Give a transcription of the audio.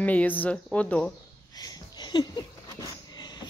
Mesa, ô dó.